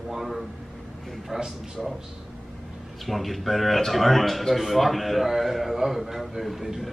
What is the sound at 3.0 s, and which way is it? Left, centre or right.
A man's voice, centre.